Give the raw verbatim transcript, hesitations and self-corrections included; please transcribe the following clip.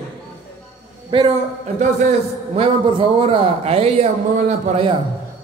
Pero entonces muevan por favor a, a ella, muévanla para allá.